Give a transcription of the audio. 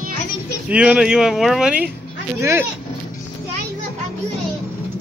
I'm in fifth You want more money? To do it? Daddy, look, I'm doing it.